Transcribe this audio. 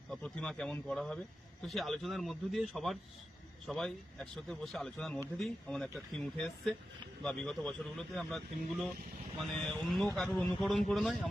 বা প্রতিমা কেমন করা হবে। তো সেই আলোচনার মধ্য দিয়ে সবাই একসাথে বসে আলোচনার মধ্যে দিয়েই এমন একটা থিম উঠে এসছে। বা বিগত বছরগুলোতে আমরা থিমগুলো মানে অন্য কারোর অনুকরণ করে নয়।